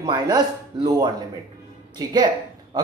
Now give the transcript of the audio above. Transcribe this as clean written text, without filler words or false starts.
Minus lower limit, ठीक है।